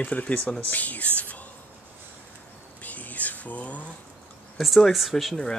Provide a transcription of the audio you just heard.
For the peacefulness. Peaceful. Peaceful. It's still like swishing around.